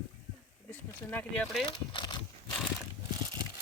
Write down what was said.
કિસમિસ નાખી દઈએ આપણે.